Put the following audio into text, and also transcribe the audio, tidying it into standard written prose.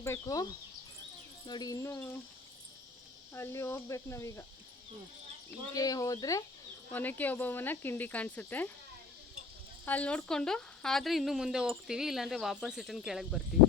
ಬೇಕು ನೋಡಿ, ಇನ್ನೂ ಅಲ್ಲಿ ಹೋಗ್ಬೇಕು ನಾವೀಗ. ಹೀಗೆ ಹೋದರೆ ಒನಕೆ ಓಬವ್ವನ ಕಿಂಡಿ ಕಾಣಿಸುತ್ತೆ. ಅಲ್ಲಿ ನೋಡಿಕೊಂಡು ಆದರೆ ಇನ್ನೂ ಮುಂದೆ ಹೋಗ್ತೀವಿ, ಇಲ್ಲಾಂದರೆ ವಾಪಸ್ ರಿಟರ್ನ್ ಕೆಳಗೆ ಬರ್ತೀವಿ.